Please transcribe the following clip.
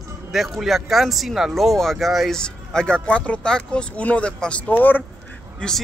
De Culiacán, Sinaloa, guys. I got cuatro tacos, uno de pastor. You see.